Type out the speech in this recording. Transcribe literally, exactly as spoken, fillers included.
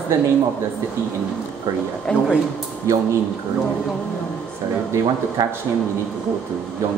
The name of the city in Korea? In Korea. Yongin, Korea. So if they want to catch him, you need to go to Yongin.